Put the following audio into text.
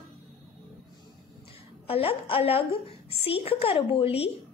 अलग अलग सीख कर बोली।